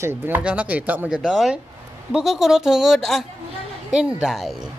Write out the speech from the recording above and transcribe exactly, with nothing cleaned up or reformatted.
Sabi nga dyan nakita mo dyan day. Buka kunot hungod ah. Inday.